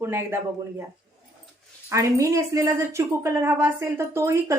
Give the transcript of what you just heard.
पुन्हा एकदा बघून घ्या. आणि मी नेसलेला जर चिकू कलर हवा असेल तर तोही कलर.